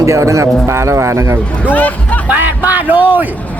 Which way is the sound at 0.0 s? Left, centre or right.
Right.